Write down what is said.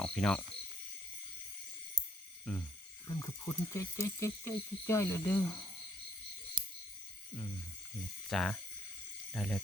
ออกพี่น้อง เพิ่นก็พ้นใจใจใจใจใจใจแล้วเด้อ นี่จ้า ได้แล้ว